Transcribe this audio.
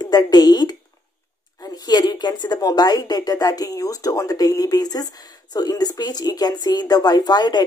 the date, and here you can see the mobile data that you used on the daily basis. So in this page you can see the Wi-Fi data.